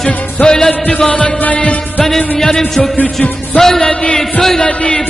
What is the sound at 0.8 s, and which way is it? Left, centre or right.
Music, left.